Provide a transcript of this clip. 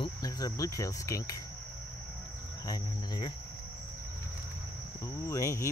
Oh, there's a bluetail skink hiding under there. Ooh, ain't he